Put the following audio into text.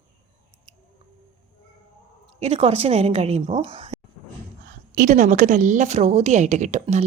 ഇത് കുറച്ച് നേരം കഴിയുമ്പോൾ ഇത് നമുക്ക് നല്ല ഫ്രോതിയായിട്ട് കിട്ടും.